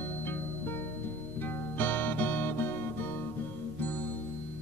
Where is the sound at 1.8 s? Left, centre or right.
Left.